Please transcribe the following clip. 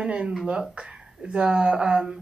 Look, the